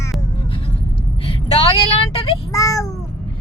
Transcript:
Dog ఎలా అంటది?